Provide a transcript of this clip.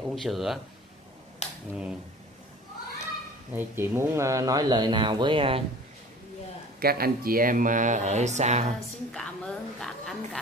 Uống sữa. Ừ. Đây, chị muốn nói lời nào với các anh chị em ở xa? Xin cảm ơn các anh các.